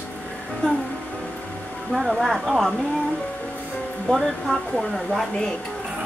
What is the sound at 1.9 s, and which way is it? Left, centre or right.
Speech, centre.